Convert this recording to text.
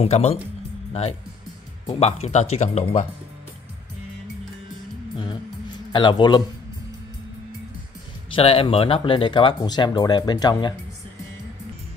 Cảm ứng. Đấy, muốn bật chúng ta chỉ cần đụng vào. Hay là volume. Sau đây em mở nắp lên để các bác cùng xem đồ đẹp bên trong nha.